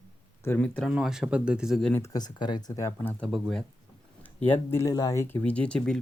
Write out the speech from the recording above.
तर मित्रांनो, अशा पद्धतीचं गणित कसं करायचं ते आपण आता बघूयात. यात दिलेलं आहे की विजेचे बिल.